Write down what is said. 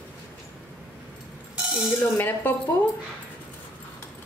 ఇందులో మినపప్పు,